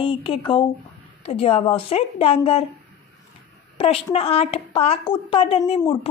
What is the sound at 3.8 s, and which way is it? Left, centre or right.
A woman's voice, left.